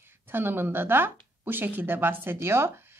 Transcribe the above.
Tanımında da bu şekilde bahsediyor.